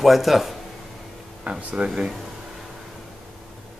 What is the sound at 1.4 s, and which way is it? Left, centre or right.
Speech, right.